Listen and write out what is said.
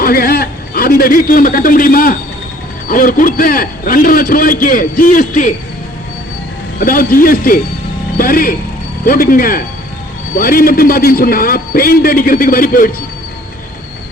ஆக அந்த வீட்டில் நம்ம கட்ட முடியுமா? அவர் கொடுத்த 2.5 லட்சம் ரூபாய்க்கு ஜிஎஸ்டி, அதாவது ஜிஎஸ்டி வரி போட்டுக்குங்க. வரி மட்டும் பாத்தீங்கன்னு சொன்னா பெயிண்ட் அடிக்கிறதுக்கு வரி போயிடுச்சு.